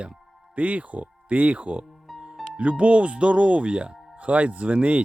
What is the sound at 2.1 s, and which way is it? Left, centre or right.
Music, centre.